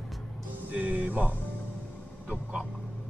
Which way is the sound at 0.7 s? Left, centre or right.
Right.